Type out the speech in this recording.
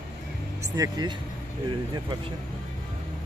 Снег есть или нет вообще?